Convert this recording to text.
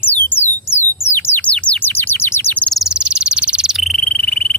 (no speech)